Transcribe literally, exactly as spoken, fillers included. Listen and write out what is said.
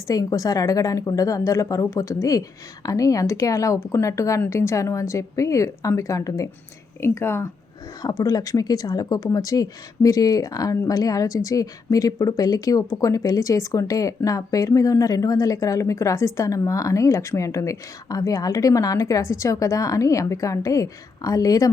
ఇంకోసారి అడగడానికి ఉండదు, అందరిలో పరువు పోతుంది అని, అందుకే అలా ఒప్పుకున్నట్టుగా నటించాను అని చెప్పి అంబిక అంటుంది. ఇంకా అప్పుడు లక్ష్మికి చాలా కోపం వచ్చి, మీరు మళ్ళీ ఆలోచించి, మీరు ఇప్పుడు పెళ్ళికి ఒప్పుకొని పెళ్ళి చేసుకుంటే నా పేరు మీద ఉన్న రెండు వందల ఎకరాలు మీకు రాసిస్తానమ్మా అని లక్ష్మి అంటుంది. అవి ఆల్రెడీ మా నాన్నకి రాసిచ్చావు కదా అని అంబిక అంటే, లేదమ్మా.